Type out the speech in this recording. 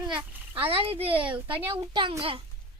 அதான் இது தனியாக விட்டாங்க.